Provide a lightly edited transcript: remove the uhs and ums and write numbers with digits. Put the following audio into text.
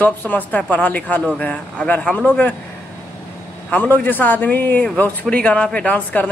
सब समझता है, पढ़ा लिखा लोग है। अगर हम लोग जैसा आदमी भोजपुरी गाना पे डांस करने।